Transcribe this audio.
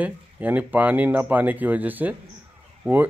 यानी पानी ना पाने की वजह से वो।